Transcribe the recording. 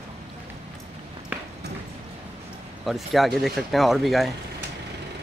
और इसके आगे देख सकते हैं और भी गाय।